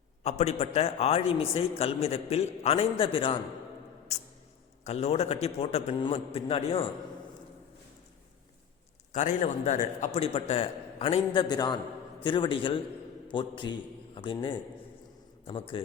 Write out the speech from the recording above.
அப்படிப்பட்ட ஆழிமிசை கல்மிதப்பில் அணைந்த பிரான், கல்லோட கட்டி போட்ட பின்னாடியும் கரையில் வந்தார். அப்படிப்பட்ட அணைந்த பிரான் திருவடிகள் போற்றி அப்படின்னு நமக்கு.